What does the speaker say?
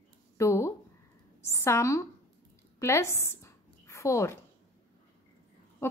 2 sum plus 4.